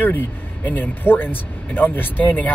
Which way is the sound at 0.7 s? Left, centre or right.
Left.